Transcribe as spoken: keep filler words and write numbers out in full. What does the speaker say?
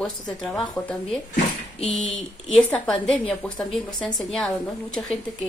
Puestos de trabajo también. Y, y esta pandemia pues también nos ha enseñado, ¿no? Hay mucha gente que